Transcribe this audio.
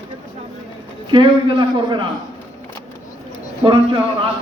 কেউ এগুলা করবে না, বরঞ্চ।